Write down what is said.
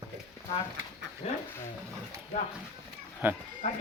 হ্যাঁ।